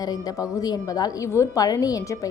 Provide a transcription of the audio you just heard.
நிறைந்த பகுதி என்பதால் இவ்வூர் பழனி என்ற பெயர்.